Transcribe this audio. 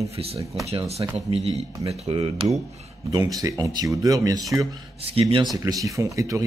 contient 50 mm d'eau, donc c'est anti-odeur bien sûr. Ce qui est bien, c'est que le siphon est